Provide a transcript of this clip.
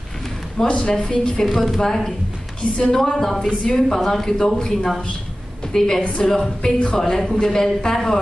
Moi, je suis la fille qui fait pas de vagues, qui se noie dans tes yeux pendant que d'autres y nagent, déversent leur pétrole à coups de belles paroles.